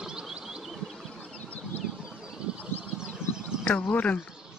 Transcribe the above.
Это ворон.